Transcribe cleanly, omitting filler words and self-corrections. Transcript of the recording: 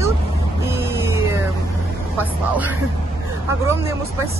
И послал. Огромное ему спасибо.